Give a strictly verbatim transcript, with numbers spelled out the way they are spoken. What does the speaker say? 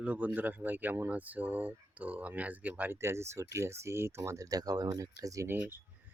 Hello বন্ধুরা, সবাই কেমন আছো? তো আমি আজকে বাড়িতে আছি, ছুটি আছি, তোমাদের দেখাবো এমন একটা জিনিস।